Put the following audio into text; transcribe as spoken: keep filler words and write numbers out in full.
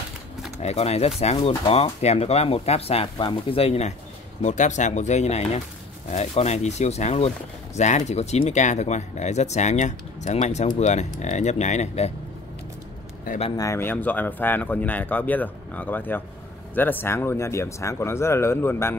Đấy, con này rất sáng luôn, có kèm cho các bác một cáp sạc và một cái dây như này, một cáp sạc một dây như này nhá. Đấy, con này thì siêu sáng luôn, giá thì chỉ có chín mươi k thôi các bạn. Đấy, rất sáng nhá, sáng mạnh sáng vừa này. Đấy, nhấp nháy này, đây. Đây, ban ngày mà em dọi mà pha nó còn như này là các bác biết rồi. Đó, các bác theo. Rất là sáng luôn nha, điểm sáng của nó rất là lớn luôn ban.